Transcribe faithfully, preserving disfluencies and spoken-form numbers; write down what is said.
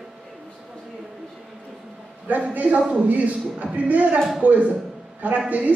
Gravidez de alto risco, a primeira coisa, característica.